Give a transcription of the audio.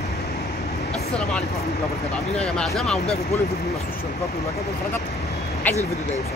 السلام عليكم ورحمة الله وبركاته. عاملين إيه يا جماعة؟ زي ما عودناكم كل فيديو ما تنسوش الاشتراكات واللايكات والحركات. عايز الفيديو ده يوصل.